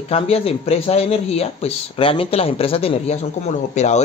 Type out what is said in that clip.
Cambias de empresa de energía, pues realmente las empresas de energía son como los operadores.